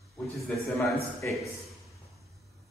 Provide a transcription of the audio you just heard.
which is the same as x.